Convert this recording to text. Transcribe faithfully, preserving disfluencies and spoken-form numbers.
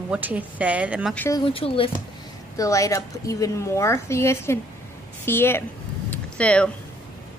What it says. I'm actually going to lift the light up even more so you guys can see it. So.